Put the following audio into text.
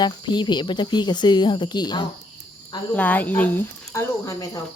จักผีเผบ่จักผีกระสือหั้งตะกี้นะ หลายอีหลี เอาลูกให้แม่เฒ่า